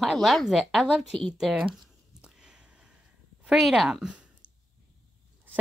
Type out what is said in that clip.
I love that. I love to eat there. Freedom.